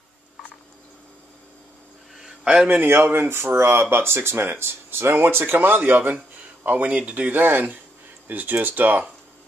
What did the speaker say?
I had them in the oven for about 6 minutes. So then once they come out of the oven, all we need to do then is just